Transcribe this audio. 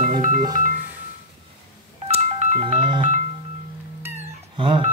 ହଁ।